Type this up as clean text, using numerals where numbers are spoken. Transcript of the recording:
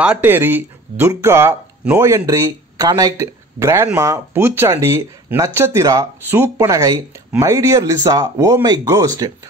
Katteri, Durga, no entry, connect, grandma, Poochandi, Natchathira, Soorpanakha, my dear Lisa, oh my ghost.